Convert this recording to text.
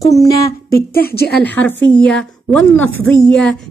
قمنا بالتهجئة الحرفية واللفظية.